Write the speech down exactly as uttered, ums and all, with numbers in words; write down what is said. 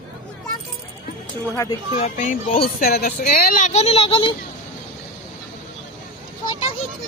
ଚୁହା ଦେଖିବା ପାଇଁ ବହୁତ ସାରା ଦର୍ଶକ। ଏ ଲାଗନି, ଲାଗନି।